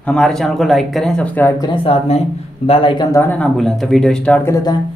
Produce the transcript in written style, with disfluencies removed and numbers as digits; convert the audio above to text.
हमारे चैनल को लाइक करें, सब्सक्राइब करें, साथ में बेल आइकन दबाना ना भूलें। तो वीडियो स्टार्ट कर लेते हैं।